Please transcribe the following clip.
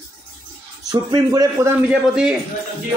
Supreme কোর্টের প্রধান বিচারপতি।